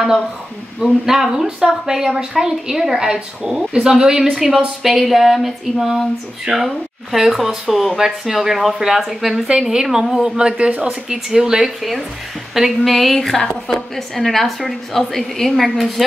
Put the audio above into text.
Maandag, na woensdag ben je waarschijnlijk eerder uit school. Dus dan wil je misschien wel spelen met iemand of zo. Mijn geheugen was vol, maar het is nu alweer een half uur later. Ik ben meteen helemaal moe, omdat ik dus als ik iets heel leuk vind, ben ik mega gefocust. En daarna stort ik dus altijd even in. Maar ik ben zo